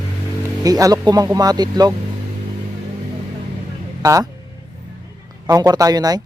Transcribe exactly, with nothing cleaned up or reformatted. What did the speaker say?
Ialok ko man kumato itlog. Ha? Akong kwarta yun ay?